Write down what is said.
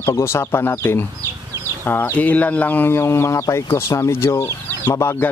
Pag-usapan natin, iilan lang yung mga ficus na medyo mabagal.